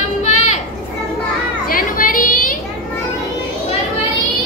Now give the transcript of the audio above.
January, February.